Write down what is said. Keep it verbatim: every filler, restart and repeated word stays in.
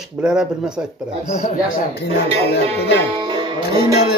Bilar, bilmasa aytib beradi. Yashang. Qiynalib qolyapti-da. Qiynalib.